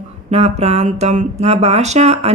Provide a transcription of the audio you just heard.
నా ప్రాంతం, నా భాష.